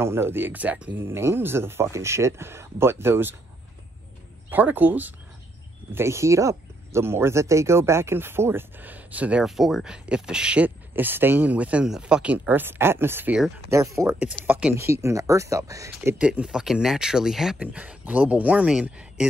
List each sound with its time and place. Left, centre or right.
0.0 s speech: right
1.0 s speech: right
4.5 s speech: right
5.9 s speech: right
9.4 s speech: centre
10.9 s speech: right; by 12.4 s centre
12.4 s speech: right
13.7 s speech: right
16.2 s speech: centre
17.6 s speech: centre